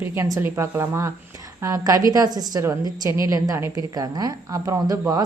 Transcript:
அனுப்பியிருக்கேன்னு சொல்லி பார்க்கலாமா? கவிதா சிஸ்டர் வந்து சென்னையிலேருந்து அனுப்பியிருக்காங்க. அப்புறம் வந்து.